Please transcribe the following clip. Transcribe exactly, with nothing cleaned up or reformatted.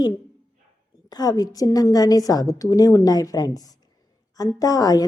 ఇంకా విచ్ఛిన్నంగానే సాగుతూనే ఉన్నాయి ఫ్రెండ్స్. అంతా.